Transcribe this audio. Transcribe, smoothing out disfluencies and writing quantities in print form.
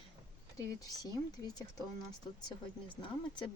Привіт всім! Дивіться, хто у нас тут сьогодні з нами. Це